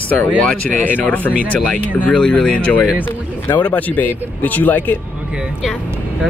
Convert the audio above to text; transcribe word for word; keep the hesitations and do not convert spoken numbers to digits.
Start watching it in order for me to like really, really enjoy it. Now, what about you, babe? Did you like it? Okay. Yeah.